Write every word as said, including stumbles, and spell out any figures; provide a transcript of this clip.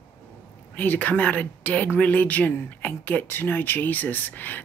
We need to come out of dead religion and get to know Jesus.